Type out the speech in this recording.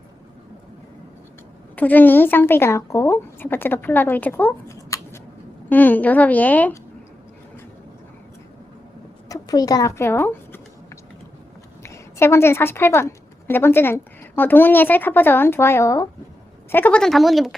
두준이 쌍브이가 나왔고, 세 번째도 폴라로이드고, 요섭이의 톡 V가 나왔고요. 세 번째는 48번, 네 번째는 동훈이의 셀카 버전 좋아요. 셀카 버전 다 모으는 게 목표.